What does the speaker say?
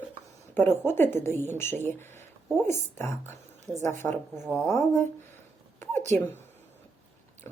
Переходити до іншої. Ось так. Зафарбували. Потім.